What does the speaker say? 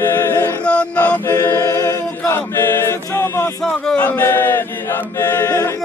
Morena boloka setšhaba sa geno.